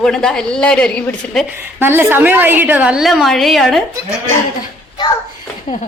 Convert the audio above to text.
ഇതാ എല്ലാവരും ഒരുങ്ങി പിടിച്ചിട്ടുണ്ട്. നല്ല സമയം വൈകിട്ടോ, നല്ല മഴയാണ്.